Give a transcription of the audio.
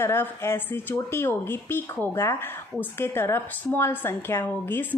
तरफ ऐसी चोटी होगी, पीक होगा, उसके तरफ स्मॉल संख्या होगी।